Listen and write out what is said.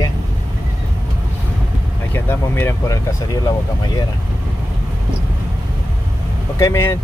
Aquí andamos, miren, por el caserío La Guacamayera. Ok, mi gente.